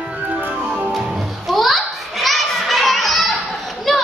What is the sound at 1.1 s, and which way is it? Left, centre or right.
Children playing, centre.